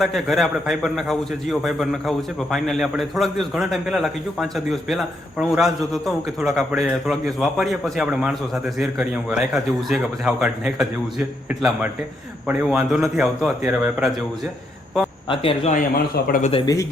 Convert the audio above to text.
કે ઘરે આપણે ફાઈબર નખાવવું છે, જીઓ ફાઈબર નખાવવું છે. પણ ફાઇનલી આપણે થોડાક દિવસ, ઘણા ટાઈમ પહેલાં લખી ગયું, 5-6 દિવસ પહેલાં. પણ હું રાહ જોતો હતો હું કે થોડાક આપણે થોડાક દિવસ વાપરીએ, પછી આપણે માણસો સાથે શેર કરીએ, હું રાખ્યા જેવું છે કે પછી હાવ કાઢી નાખ્યા જેવું છે, એટલા માટે. પણ એવું વાંધો નથી આવતો, અત્યારે વાપરા જેવું છે. પણ અત્યારે જો અહીંયા માણસો આપણે બધા બેસી.